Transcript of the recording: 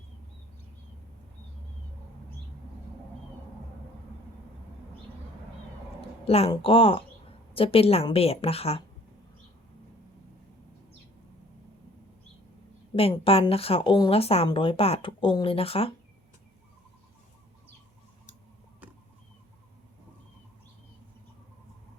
หลังก็ จะเป็นหลังแบบนะคะ แบ่งปันนะคะ องค์ละ300 บาททุกองค์เลยนะคะ